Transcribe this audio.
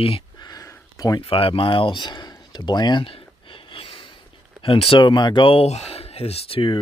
0.5 miles to Bland. And so my goal is to